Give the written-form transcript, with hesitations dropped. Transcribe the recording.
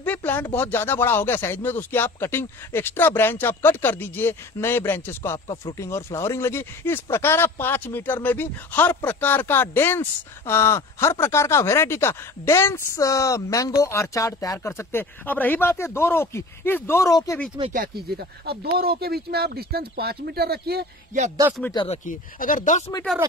भी प्लांट बहुत ज्यादा बड़ा हो गया साइज में तो उसकी आप cutting, extra branch आप कट कर दीजिए, नए ब्रांचेस को आपका फ्रूटिंग और फ्लावरिंग लगी। इस प्रकार आप 5 मीटर में भी हर प्रकार का डेंस, हर प्रकार का वेराइटी का dense mango orchard तैयार कर सकते हैं। अब रही बात है 2 रो की, इस 2 रो के बीच में क्या कीजिएगा। अब 2 रो के बीच में आप डिस्टेंस 5 मीटर रखिए या 10 मीटर रखिए। अगर 10 मीटर